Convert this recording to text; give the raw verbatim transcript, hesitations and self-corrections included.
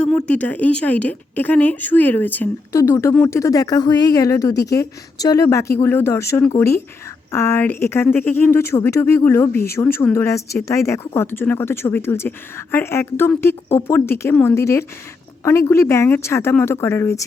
মূর্তিটা এই সাইডে এখানে শুয়ে রয়েছেন। তো দুটো মূর্তি তো দেখা হয়েই গেল দুদিকে, চলো বাকিগুলো দর্শন করি। আর এখান থেকে কিন্তু ছবি টবিগুলো ভীষণ সুন্দর আসছে, তাই দেখো কতজনা কত ছবি তুলছে। আর একদম ঠিক ওপর দিকে মন্দিরের অনেকগুলি ব্যাঙের ছাতা মতো করা রয়েছে।